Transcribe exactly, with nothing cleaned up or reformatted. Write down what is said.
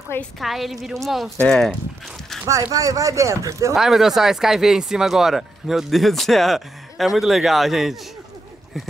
Com a Sky, ele vira um monstro. É. Vai, vai, vai, Beto. Derruba. Ai, meu Deus do céu, a Sky veio em cima agora. Meu Deus do céu. É muito legal, gente.